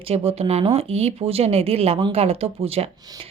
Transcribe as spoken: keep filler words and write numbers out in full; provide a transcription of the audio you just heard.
చేయబోతున్నాను. ఈ పూజ అనేది లవంగాలతో పూజ.